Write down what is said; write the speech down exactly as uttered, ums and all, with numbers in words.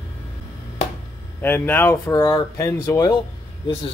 And now for our Pennzoil. This is